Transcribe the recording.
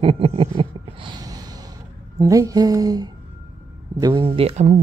Doing the.